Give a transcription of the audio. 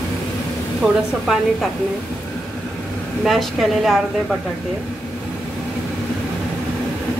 थोडंसं पाणी टाकणे. मॅश केलेले अर्धे बटाटे.